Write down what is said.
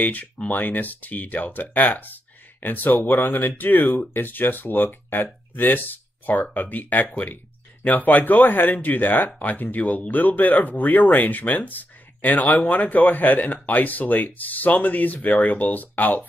H minus T delta S. And so what I'm going to do is just look at this part of the equity. Now, if I go ahead and do that, I can do a little bit of rearrangements, and I want to go ahead and isolate some of these variables out.